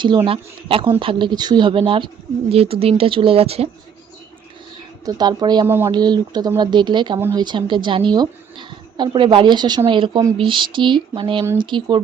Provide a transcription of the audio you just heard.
ছিল না, এখন থাকলে কিছুই হবে না আর, যেহেতু দিনটা চলে গেছে। তো তারপরে আমার মডেলের লুকটা তোমরা দেখলে কেমন হয়েছে আমাকে জানিও। তারপরে বাড়ি আসার সময় এরকম বৃষ্টি, মানে কি করব।